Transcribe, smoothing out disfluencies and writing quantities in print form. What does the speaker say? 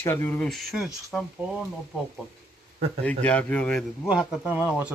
Ichkarida yurgan shuni chiqsam, polni oppoq bo'lib qoldi. Gap yo'q edi. Bu haqiqatdan mana.